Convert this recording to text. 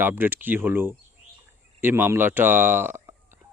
Update কি হলো, এই মামলাটা।